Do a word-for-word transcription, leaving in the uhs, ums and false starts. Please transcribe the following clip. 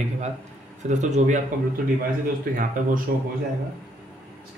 के बाद फिर दोस्तों जो भी आपका ब्लूटूथ डिवाइस है दोस्तों यहाँ पर वो शो हो जाएगा।